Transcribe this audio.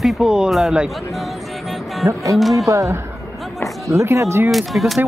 People are like not angry, but looking at you is because they